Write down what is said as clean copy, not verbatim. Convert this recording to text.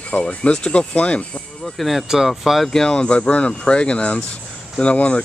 Color. Mystical Flame. We're looking at 5-gallon Viburnum pragonens. Then I want to